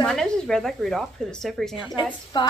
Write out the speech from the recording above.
My nose is red like Rudolph because it's so freezing outside. It's 5.